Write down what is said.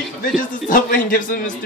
Bitches the Subway and gives him his